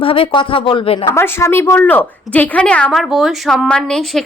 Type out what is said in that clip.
ভাবে কথা বলবে না। আমার স্বামী বলল, যেখানে আমার বউয়ের সম্মান নেই।